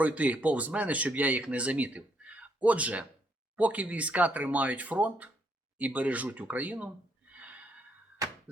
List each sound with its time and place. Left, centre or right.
0.0 s speech: right